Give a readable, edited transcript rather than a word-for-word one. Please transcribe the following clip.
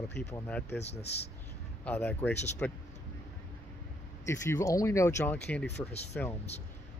Of people in that business that gracious. But if you only know John Candy for his films,